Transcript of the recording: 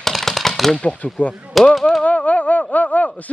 N'importe quoi. Oh, oh, oh, oh, oh, oh, oh.